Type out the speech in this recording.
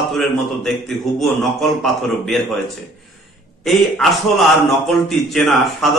পাথরের মতো দেখতে হুবহু নকল পাথরও বের হয়েছে। এই আসল আর নকলটি চেনা সাধারণ।